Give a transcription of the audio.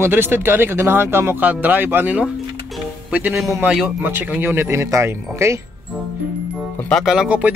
Interested ka ani, kaganahan ka maka-drive ani, no? Pwede nimo ma-check ang unit anytime, okay? Kontaka lang ko, pwede.